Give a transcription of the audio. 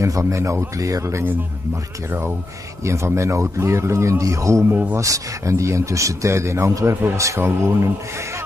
Een van mijn oud-leerlingen, Marc Rauw, een van mijn oud-leerlingen die homo was en die intussen tijd in Antwerpen was gaan wonen.